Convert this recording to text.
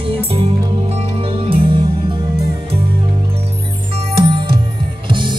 (no speech)